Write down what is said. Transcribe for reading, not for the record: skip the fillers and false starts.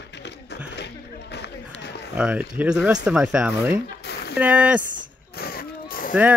All right, here's the rest of my family. Daenerys!